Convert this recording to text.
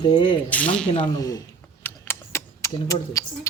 అన్నం తినాలి, నువ్వు తినకూడదు.